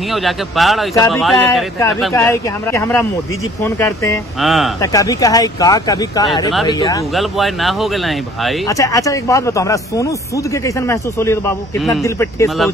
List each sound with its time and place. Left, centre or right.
0.1 s speech: centre
4.7 s speech: centre
7.2 s speech: centre
8.6 s speech: centre